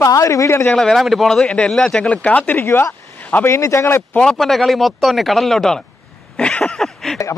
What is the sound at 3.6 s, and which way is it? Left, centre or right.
Speech, left.